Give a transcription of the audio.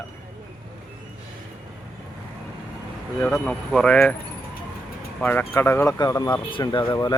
ഇവിടെ നമുക്ക് കുറേ പഴക്കടകളൊക്കെ അവിടെ നിറച്ചുണ്ട്. അതേപോലെ.